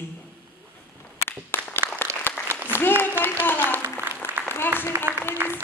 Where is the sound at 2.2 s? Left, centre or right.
Left.